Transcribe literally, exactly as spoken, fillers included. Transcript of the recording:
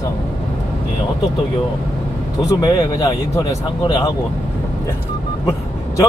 예, 헛똑똑이요. 도소매에 그냥 인터넷 상거래하고. 저.